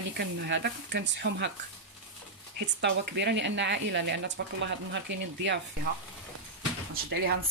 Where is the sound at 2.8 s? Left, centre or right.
Right.